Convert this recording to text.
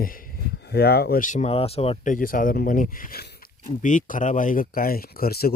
या वर्षी मला असं वाटतं की साधारणपणे बी खराब आहे का काय, खर्च.